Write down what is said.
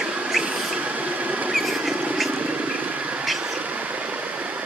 (no speech)